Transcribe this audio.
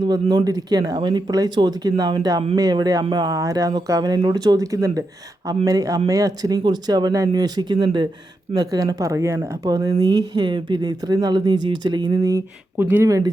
വന്നുകൊണ്ടിരിക്കുകയാണ്. അവൻ ഇപ്പോഴേ ചോദിക്കുന്ന അവന്റെ അമ്മ എവിടെ, അമ്മ ആരാന്നൊക്കെ അവൻ എന്നോട് ചോദിക്കുന്നുണ്ട്. അമ്മയെ അച്ഛനെയും കുറിച്ച് അവൻ അന്വേഷിക്കുന്നുണ്ട് എന്നൊക്കെ ഇങ്ങനെ പറയുകയാണ്. അപ്പോൾ നീ പിന്നെ ഇത്രയും നാൾ നീ ജീവിച്ചില്ലേ, ഇനി നീ കുഞ്ഞിന് വേണ്ടി.